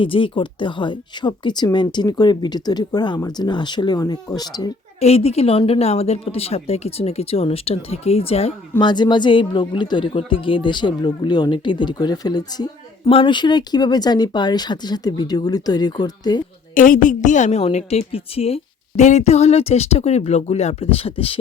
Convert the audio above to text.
নিজেই করতে হয়। সব কিছু মেনটেন করে ভিডিও তৈরি করা আমার জন্য আসলে অনেক কষ্টের। এইদিকে লন্ডনে আমাদের প্রতি সপ্তাহে কিছু না কিছু অনুষ্ঠান থেকেই যায়। মাঝে মাঝে এই ব্লগগুলি তৈরি করতে গিয়ে দেশের ব্লগগুলি অনেকটাই দেরি করে ফেলেছি। মানুষেরা কিভাবে জানি পারে সাথে সাথে ভিডিওগুলি তৈরি করতে। এই দিক দিয়ে আমি অনেকটাই পিছিয়ে। দেরিতে হলেও চেষ্টা করি ব্লগগুলি আপনাদের সাথে।